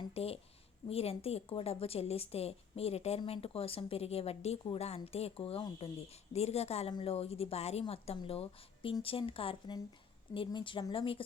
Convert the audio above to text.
అంటే మీరెంత ఎక్కువ డబ్బు చెల్లిస్తే మీ రిటైర్మెంట్ కోసం పెరిగే వడ్డీ కూడా అంతే ఎక్కువగా ఉంటుంది. దీర్ఘకాలంలో ఇది భారీ మొత్తంలో పింఛన్ కార్పస్ను నిర్మించడంలో మీకు.